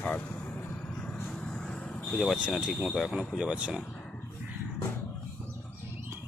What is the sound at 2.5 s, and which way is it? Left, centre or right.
Speech, centre.